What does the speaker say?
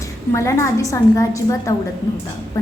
मला ना आधी सांडगा अजिबात आवडत नव्हता, पण.